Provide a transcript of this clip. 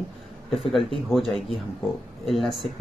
Difficulty हो जाएगी हमको इलनेस।